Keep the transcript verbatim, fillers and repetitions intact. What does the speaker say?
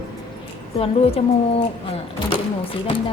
ส่วนรูจมูกอ่ารูจมูกสีดำๆ